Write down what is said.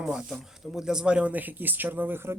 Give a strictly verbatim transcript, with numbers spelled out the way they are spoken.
Тому для зварюваних якихось чорнових робіт.